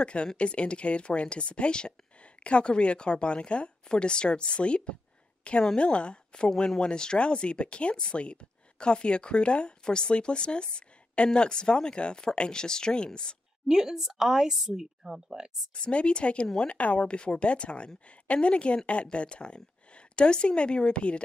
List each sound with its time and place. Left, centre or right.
0.0 s a woman's voice: left
13.7 s speech: centre
15.7 s speech: left